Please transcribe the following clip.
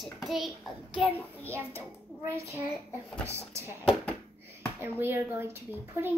Today, again, we have the Redcat FX10, and we are going to be putting